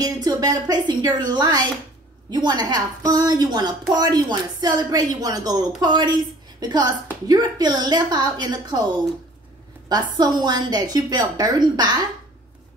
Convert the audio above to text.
Get into a better place in your life. You want to have fun. You want to party. You want to celebrate. You want to go to parties because you're feeling left out in the cold by someone that you felt burdened by.